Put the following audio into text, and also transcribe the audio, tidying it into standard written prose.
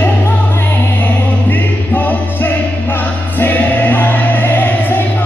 People take my hand.